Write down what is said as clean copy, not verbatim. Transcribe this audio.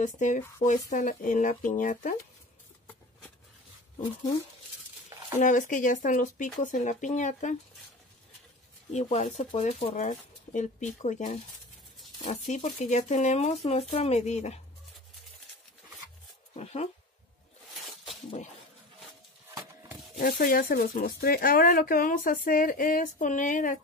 Esté puesta en la piñata. Una vez que ya están los picos en la piñata, igual se puede forrar el pico ya así, porque ya tenemos nuestra medida. Bueno, eso ya se los mostré. Ahora lo que vamos a hacer es poner